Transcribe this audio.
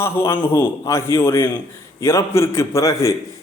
அன்ஹு ஆகியோரின் இறப்பிற்கு பிறகு.